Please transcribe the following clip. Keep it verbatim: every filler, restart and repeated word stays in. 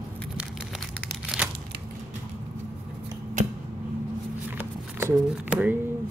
Two, three.